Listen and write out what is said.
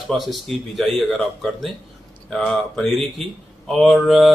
आसपास इसकी बिजाई अगर आप कर दें पनीरी की, और।